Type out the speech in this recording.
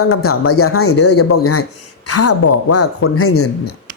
ตั้งคำถามว่าอย่าให้เด้อ อย่าบอกอย่าให้ ถ้าบอกว่าคนให้เงินเนี่ย